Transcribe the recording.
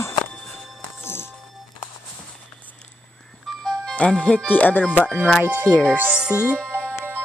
And hit the other button right here. See?